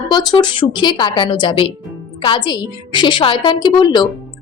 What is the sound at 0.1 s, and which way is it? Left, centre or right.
A woman's voice, centre.